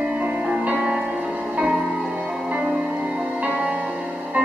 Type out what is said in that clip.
(no speech)